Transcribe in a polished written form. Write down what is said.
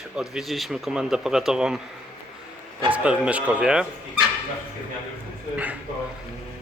Odwiedziliśmy komendę powiatową PSP w Myszkowie.